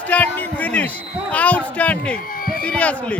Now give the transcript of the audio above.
Outstanding finish, outstanding, seriously.